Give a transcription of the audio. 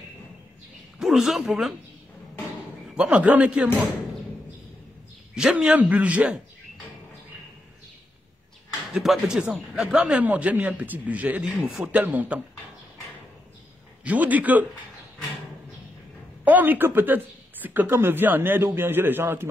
Pour résoudre un problème. Voilà ma grand-mère qui est morte. J'ai mis un budget. C'est pas un petit exemple. La grand-mère est morte, j'ai mis un petit budget. Elle dit, il me faut tel montant. Je vous dis que, on mis que peut-être si quelqu'un me vient en aide ou bien j'ai les gens qui